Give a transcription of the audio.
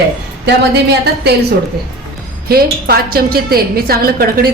त्यामध्ये मी आता तेल सोडते. हे 5 चमचे तेल मी चांगलं कडकडीत.